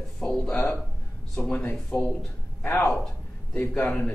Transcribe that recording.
Fold up, so when they fold out, they've got an